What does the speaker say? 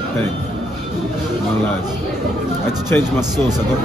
Peng. No lies. I had to change my sauce. I got